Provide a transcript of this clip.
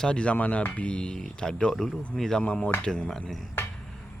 Di zaman Nabi tak ada dulu. Ni zaman moden maknanya.